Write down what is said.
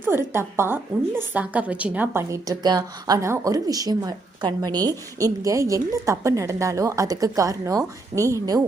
ஒரு தப்பாக உன்னை சாக்கா வச்சு நான் பண்ணிகிட்ருக்கேன். ஆனால் ஒரு விஷயம் கண்மணி, இங்கே என்ன தப்பு நடந்தாலும் அதுக்கு காரணம் நீ.